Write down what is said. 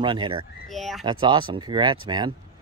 Run hitter. Yeah. That's awesome. Congrats, man.